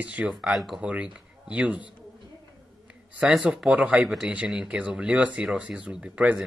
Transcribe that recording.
History of alcoholic use. Signs of portal hypertension in case of liver cirrhosis will be present.